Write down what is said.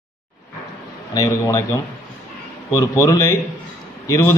அனைவருக்கும் வணக்கம். ஒரு பொருளை 20.